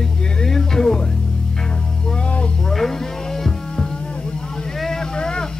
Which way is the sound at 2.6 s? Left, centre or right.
Centre.